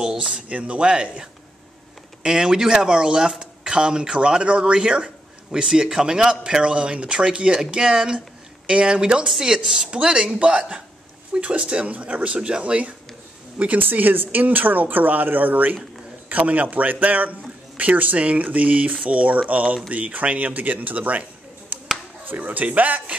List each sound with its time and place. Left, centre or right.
0.0 s speech: centre
0.5 s speech: right
2.2 s speech: right
6.6 s speech: right
7.7 s speech: right
8.6 s speech: right
10.1 s speech: right
13.7 s speech: right
16.3 s a man's voice: right
22.8 s a man's voice: right